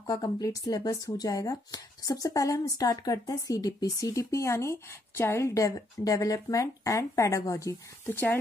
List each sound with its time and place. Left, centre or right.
0.1 s speech: left
8.0 s speech: left